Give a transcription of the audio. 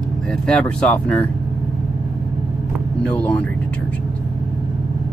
They had fabric softener, no laundry detergent.